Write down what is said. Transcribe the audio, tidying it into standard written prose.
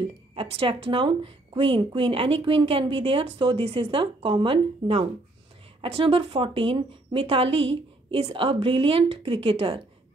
Abstract noun. Queen, queen, any queen can be there. So this is the common noun. At number 14, Mithali is a brilliant cricketer.